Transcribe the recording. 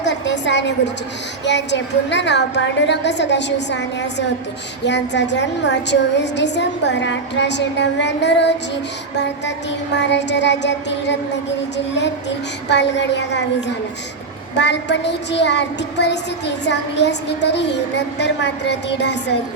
करते साने गुरुजी यांचे पूर्ण नाव पांडुरंग सदाशिव साने असे होते. यांचा जन्म 24 डिसेंबर 1899 रोजी भारतातील महाराष्ट्र राज्यातील रत्नागिरी जिल्ह्यातील पालगड या गावी झाला. बालपणीची आर्थिक परिस्थिती चांगली असली तरीही नंतर मात्र ती ढासळली.